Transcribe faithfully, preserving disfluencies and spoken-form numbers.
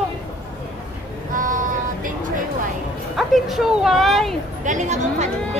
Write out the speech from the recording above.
Ah, Tin Choi Wai. Ah, Tin Chuwai. Galing ako Pandi.